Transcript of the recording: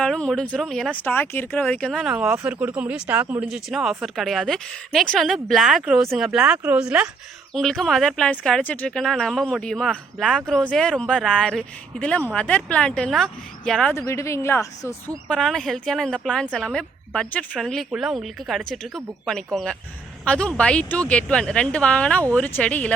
முடிஞ்சிரும். ஏன்னா ஸ்டாக் இருக்கிற வரைக்கும் தான் நாங்கள் ஆஃபர் கொடுக்க முடியும். ஸ்டாக் முடிஞ்சிச்சுன்னா ஆஃபர் கிடையாது. நெக்ஸ்ட் வந்து பிளாக் ரோஸுங்க. பிளாக் ரோஸில் உங்களுக்கு மதர் பிளான்ட்ஸ் கிடச்சிட்ருக்குன்னா நம்ப முடியுமா? பிளாக் ரோஸே ரொம்ப ரேரு. இதில் மதர் பிளான்ட்டுன்னா யாராவது விடுவீங்களா? ஸோ சூப்பரான ஹெல்த்தியான இந்த பிளான்ட்ஸ் எல்லாமே பட்ஜெட் ஃப்ரெண்ட்லிக்குள்ளே உங்களுக்கு கிடச்சிட்ருக்கு. புக் பண்ணிக்கோங்க. அதுவும் by 2 get 1, ரெண்டு வாங்கினா ஒரு செடி.